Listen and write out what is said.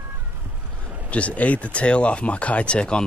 Just ate the tail off my Keitech on